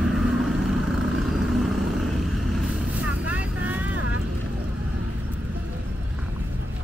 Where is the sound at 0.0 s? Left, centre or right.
Centre.